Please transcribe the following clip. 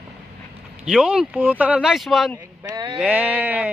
Yung, puta ka, nice one. Bang, bang! Bang.